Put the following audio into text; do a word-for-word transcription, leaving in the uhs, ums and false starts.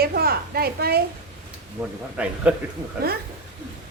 พ่อได้ไป มวนอยู่ข้างในเลย ฮะ